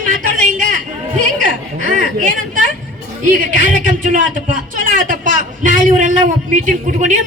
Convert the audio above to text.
ಮಾತಾಡ್ದ ಹಿಂಗ. ಹಿಂಗ? ಏನಂತ? ಈಗ ಕಾರ್ಯಕ್ರಮ ಚಲೋ ಆತಪ್ಪ. ಚಲೋ ಆತಪ್ಪ. ನಾಳೆ ಇವರೆಲ್ಲ ಒಬ್ಬ ಮೀಟಿಂಗ್ ಕುಟ್ಕೊಂಡು.